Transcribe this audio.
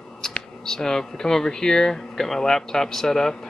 So if we come over here, I've got my laptop set up.